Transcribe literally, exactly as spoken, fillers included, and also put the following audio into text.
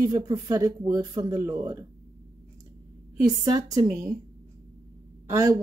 A prophetic word from the Lord. He said to me, I